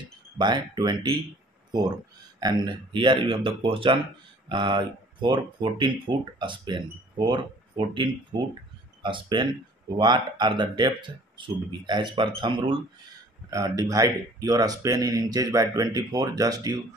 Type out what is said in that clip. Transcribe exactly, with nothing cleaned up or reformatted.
by twenty-four. And here you have the question uh, for fourteen foot span, for fourteen foot span, what are the depth should be? As per thumb rule, uh, divide your span in inches by twenty-four. Just you